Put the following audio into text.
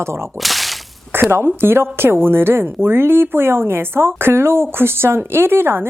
하더라고요. 그럼 이렇게 오늘은 올리브영에서 글로우 쿠션 1위라는